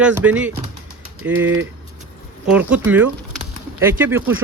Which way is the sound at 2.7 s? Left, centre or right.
Centre.